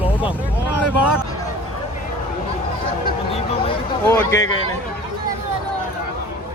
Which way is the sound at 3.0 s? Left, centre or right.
Centre.